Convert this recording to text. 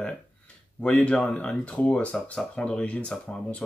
Vous voyez déjà un nitro, ça prend d'origine, ça prend un bon.